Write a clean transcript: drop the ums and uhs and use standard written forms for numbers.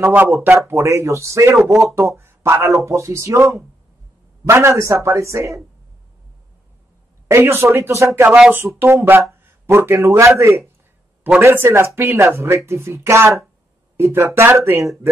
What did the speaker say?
No va a votar por ellos. Cero voto para la oposición. Van a desaparecer. Ellos solitos han cavado su tumba porque en lugar de ponerse las pilas, rectificar y tratar de